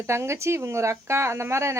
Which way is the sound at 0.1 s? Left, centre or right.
Right.